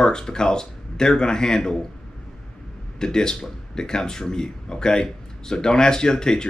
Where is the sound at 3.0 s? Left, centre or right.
Centre.